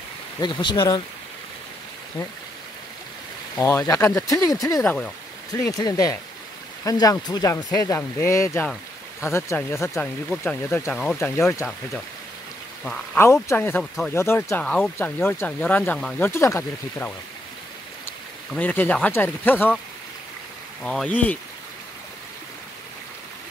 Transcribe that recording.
여기 보시면은, 예? 약간 이제 틀리긴 틀리더라고요. 틀리긴 틀린데, 한 장, 두 장, 세 장, 네 장, 다섯 장, 여섯 장, 일곱 장, 여덟 장, 아홉 장, 10장, 그죠? 9장에서부터 8장, 9장, 10장, 11장, 막 12장까지 이렇게 있더라고요. 그러면 이렇게 이제 활자 이렇게 펴서, 이